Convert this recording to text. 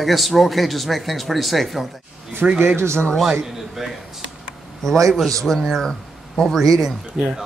I guess roll cages make things pretty safe, don't they? 3 gauges and a light. The light was when you're overheating. Yeah.